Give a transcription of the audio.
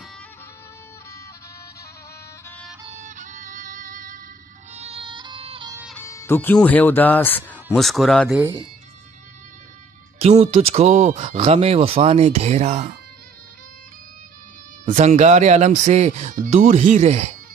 तू क्यों है उदास, मुस्कुरा दे, क्यों तुझको गमे वफा ने घेरा। जंगारे आलम से दूर ही रह।